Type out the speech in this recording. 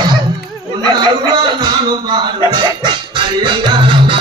உன் அருளால் நானும் பாடுவேன். அடி அங்காளம்மா.